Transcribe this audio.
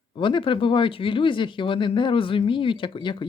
Вони перебувають в ілюзіях і вони не розуміють, як